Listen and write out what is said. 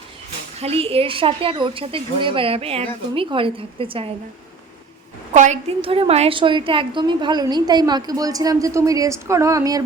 খালি এর সাথে আর ওর সাথে ঘুরে বেড়াবে, একদমই ঘরে থাকতে চায় না। কয়েকদিন ধরে মায়ের শরীরটা একদমই ভালো নেই, তাই মাকে বলছিলাম যে তুমি রেস্ট করো, আমি আর